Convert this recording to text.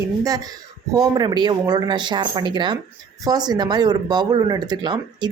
இந்த ஹோம் ரெமடியை உங்களோட நான் ஷேர் பண்ணிக்கிறேன். ஃபர்ஸ்ட் இந்த மாதிரி ஒரு பவுல் ஒன்று எடுத்துக்கலாம்.